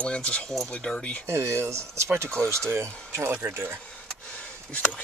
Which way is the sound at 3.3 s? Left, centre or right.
Right.